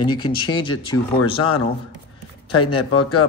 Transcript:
And you can change it to horizontal, tighten that buck up.